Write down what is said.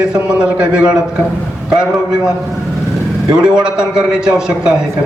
संबंधाला काय बिघडत का? काय प्रॉब्लेम आला? एवढी ओढाताण करण्याची आवश्यकता आहे का?